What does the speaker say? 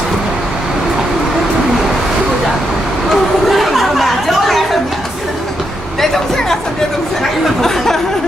내 동생 왔어, 내 동생.